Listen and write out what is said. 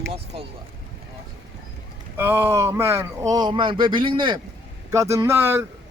Olmaz fazla. Oh man, oh man. Ve bilin ne? Kadınlar.